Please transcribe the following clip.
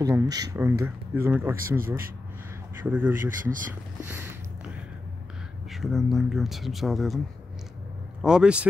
Kullanılmış önde. İzometrik aksimiz var. Şöyle göreceksiniz. Şöyle önden görüntü sağlayalım. A5.